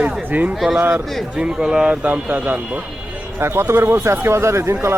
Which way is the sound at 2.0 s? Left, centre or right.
Right.